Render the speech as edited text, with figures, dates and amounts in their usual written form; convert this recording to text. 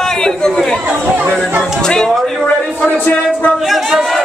So are you ready for the chance, brothers and sisters?